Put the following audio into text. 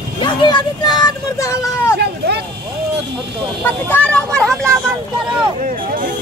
योगी आदित्यनाथ मुर्दाबाद। पत्रकारों पर हमला बंद करो।